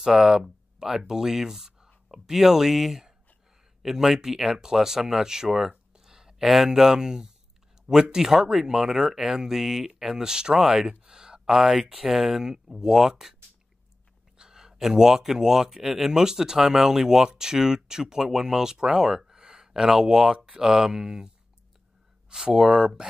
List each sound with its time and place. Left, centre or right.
0.0 s speech: centre
14.4 s speech: centre
22.3 s speech: centre